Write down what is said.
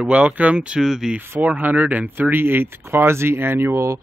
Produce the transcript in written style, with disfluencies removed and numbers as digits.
Welcome to the 438th Quasi-Annual